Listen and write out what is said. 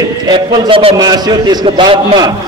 Apple जब मास्यो, त्यसको बादमा।